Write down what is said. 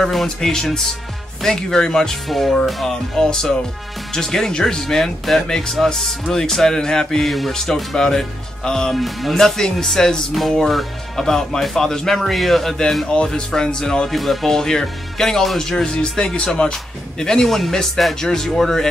Everyone's patience. Thank you very much for also just getting jerseys, man. That makes us really excited and happy. We're stoked about it. Nothing says more about my father's memory than all of his friends and all the people that bowl here. Getting all those jerseys, thank you so much. If anyone missed that jersey order at